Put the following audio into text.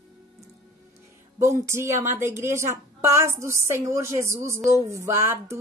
Bom dia, amada igreja, paz do Senhor Jesus, louvado